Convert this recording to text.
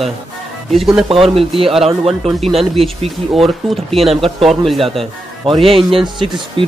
है। इसके अंदर पावर मिलती है अराउंड 129 bhp की और 230 Nm का टॉर्क मिल जाता है। और यह इंजन 6 स्पीड।